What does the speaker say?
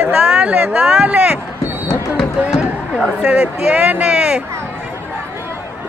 Dale, dale. No te detengas. Se detiene.